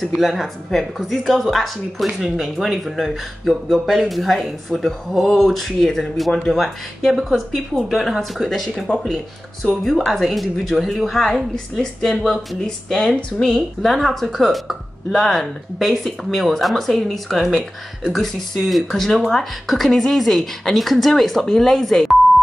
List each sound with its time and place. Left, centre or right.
0.2 s speech: centre
8.7 s speech: centre
9.0 s speech: centre